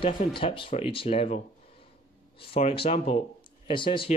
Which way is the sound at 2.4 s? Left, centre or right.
Left.